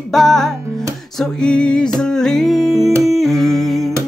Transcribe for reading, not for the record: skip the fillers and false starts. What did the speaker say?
By so easily.